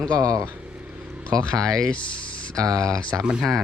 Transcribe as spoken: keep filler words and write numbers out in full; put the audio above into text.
ก็ ขอขาย สามพันห้า